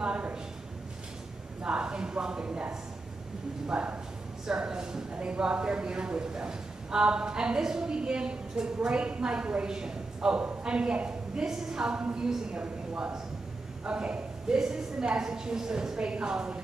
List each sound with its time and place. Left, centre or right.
1.6 s a woman's voice: right
12.6 s a woman's voice: right
14.5 s a woman's voice: centre